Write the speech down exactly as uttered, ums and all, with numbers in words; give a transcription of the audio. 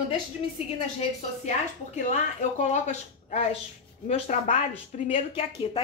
Não deixe de me seguir nas redes sociais, porque lá eu coloco as, as, meus trabalhos primeiro que aqui, tá?